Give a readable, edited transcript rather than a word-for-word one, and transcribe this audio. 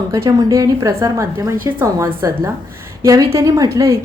पंकजा मुंडे यांनी प्रसारमाध्यमांशी संवाद साधला. यावेळी त्यांनी म्हटलंय.